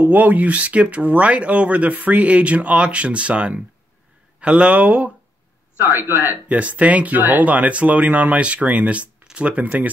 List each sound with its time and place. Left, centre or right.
0.0 s speech: right
6.0 s speech: left
6.3 s speech: centre